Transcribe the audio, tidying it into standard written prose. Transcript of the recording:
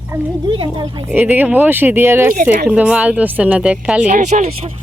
আমি দুইটা তাল পাইছি। এদিকে বসি দিয়ে রাখছে, কিন্তু মাছ ধরছে না, দেখ খালি। সরো সরো সরো।